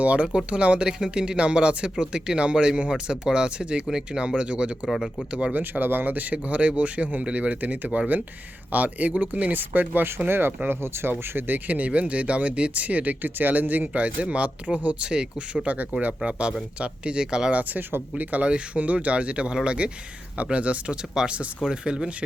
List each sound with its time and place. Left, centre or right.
0.0 s speech: right
4.9 s speech: centre
5.3 s speech: right
5.5 s speech: right
11.2 s speech: right; by 17.5 s centre
17.5 s speech: right; by 22.1 s centre